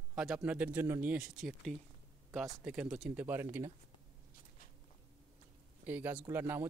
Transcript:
আজ আপনাদের জন্য নিয়ে এসেছি একটি গাছ, দেখেন তো চিনতে পারেন কিনা। এই গাছগুলোর নাম।